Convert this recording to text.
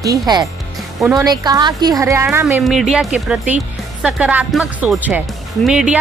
की है। उन्होंने कहा कि हरियाणा में मीडिया के प्रति सकारात्मक सोच है। मीडिया।